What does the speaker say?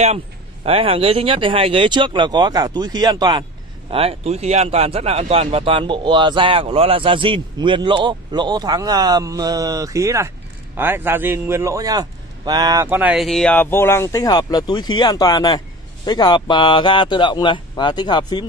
Em. Đấy, hàng ghế thứ nhất thì hai ghế trước là có cả túi khí an toàn. Đấy, túi khí an toàn rất là an toàn và toàn bộ da của nó là da zin nguyên lỗ, lỗ thoáng khí này. Đấy, da zin nguyên lỗ nhá. Và con này thì vô lăng tích hợp là túi khí an toàn này, tích hợp ga tự động này và tích hợp phím.